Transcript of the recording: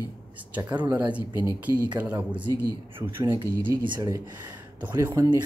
چکر وله راځي، panic کېږي، کله راغورځېږي، سوچونه کوي، یریږي سړی، د خولې خوند.